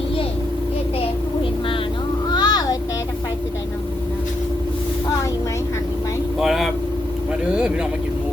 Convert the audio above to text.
เย่เย่แต่ผู้เห็นมาเนาะเอ้ยแต่จะไปสิได้น้องเนาะ พออีกไหมหั่นอีกไหม พอแล้วครับ มาเด้อพี่น้องมากินหมู